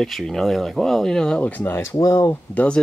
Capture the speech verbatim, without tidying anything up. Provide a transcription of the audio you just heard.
Picture, you know, they're like, well, you know, that looks nice. Well, does it?